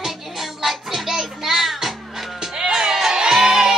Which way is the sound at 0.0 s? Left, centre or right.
Centre.